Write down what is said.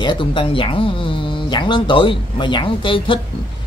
Tung tăng vẫn lớn tuổi mà vẫn cái thích.